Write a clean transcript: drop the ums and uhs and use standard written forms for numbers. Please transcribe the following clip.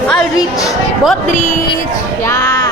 All rich. Both rich. Yeah.